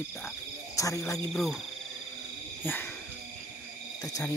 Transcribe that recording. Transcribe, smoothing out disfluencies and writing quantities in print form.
Kita cari lagi bro ya, kita cari.